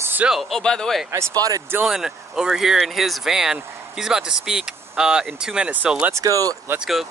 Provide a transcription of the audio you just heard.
So, oh, by the way, I spotted Dylan over here in his van. He's about to speak in 2 minutes, so let's go.